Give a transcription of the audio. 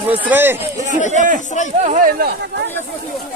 फुस्रै।